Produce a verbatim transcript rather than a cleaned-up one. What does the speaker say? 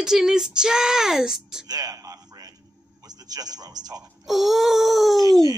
It in his chest. There, my friend, was the jester I was talking about. Oh.